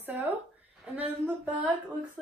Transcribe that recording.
So, and then the back looks